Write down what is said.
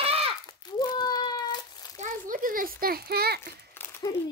What? Guys, look at this. The hat.